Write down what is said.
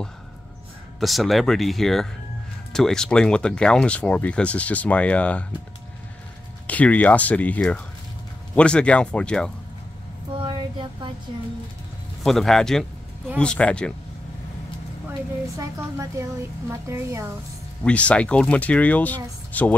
The celebrity here to explain what the gown is for, because it's just my curiosity here. What is the gown for, Jel? For the pageant. For the pageant? Yes. Whose pageant? For the recycled materials. Recycled materials? Yes. So what